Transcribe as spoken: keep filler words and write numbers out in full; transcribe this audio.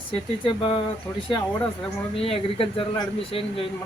शेतीचे ब थोडीशी आवड असल्यामुळे मी ॲग्रिकल्चरला ॲडमिशन घेईन.